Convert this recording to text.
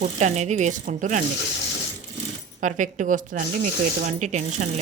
కుట్టు అనేది వేసుకుంటూ రండి. పర్ఫెక్ట్గా వస్తుందండి, మీకు ఎటువంటి టెన్షన్.